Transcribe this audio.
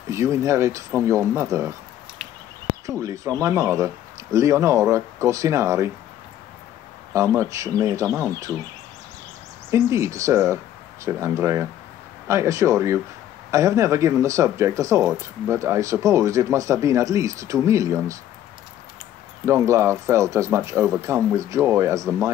You inherit from your mother. Truly from my mother, Leonora Cosinari. How much may it amount to? Indeed, sir, said Andrea, I assure you, I have never given the subject a thought, but I suppose it must have been at least 2 millions. Danglars felt as much overcome with joy as the